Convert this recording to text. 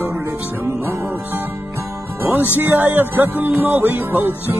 Всем нос. Он сияет, как новый полтинник.